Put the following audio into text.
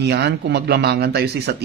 Yan kung maglamangan tayo sa isa't